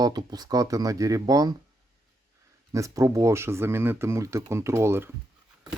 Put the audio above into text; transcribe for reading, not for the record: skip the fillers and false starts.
Плату пускати на дерибан, не спробувавши замінити мультиконтролер.